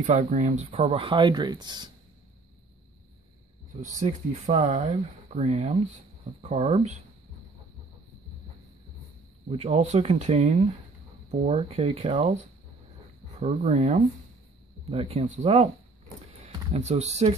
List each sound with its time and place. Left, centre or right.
0.0 s speech: right
3.8 s speech: right
9.5 s speech: right
13.4 s speech: right